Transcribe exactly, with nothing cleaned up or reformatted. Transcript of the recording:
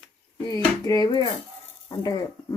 ఈ గ్రేవీ అంటే.